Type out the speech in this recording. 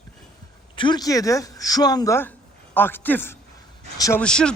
Türkiye'de şu anda aktif çalışır.